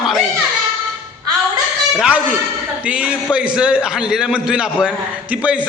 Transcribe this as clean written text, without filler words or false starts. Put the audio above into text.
मला आवडत नाही. राहू दे, ती पैसे आणलेलं म्हणतोय ना आपण, ती पैसे.